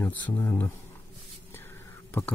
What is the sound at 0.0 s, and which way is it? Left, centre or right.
Speech, centre.